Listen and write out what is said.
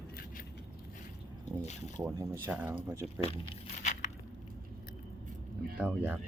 นี่ทำโคนให้เมื่อเช้าก็จะเป็น น้ำเต้ายักษ์